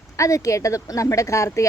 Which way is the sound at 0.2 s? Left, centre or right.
Left.